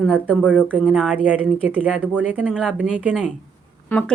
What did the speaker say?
നിർത്തുമ്പോഴൊക്കെ ഇങ്ങനെ ആടി ആടി നിൽക്കത്തില്ല, അതുപോലെയൊക്കെ നിങ്ങൾ അഭിനയിക്കണേ. മക്കൾ.